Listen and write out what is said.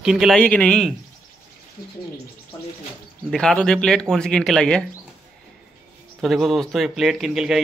किन के लाई है कि नहीं? कुछ नहीं, प्लेट दिखा तो दे प्लेट कौन सी किन के लाई है। तो देखो दोस्तों ये प्लेट किन के लाई।